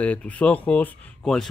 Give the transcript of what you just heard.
De tus ojos, con el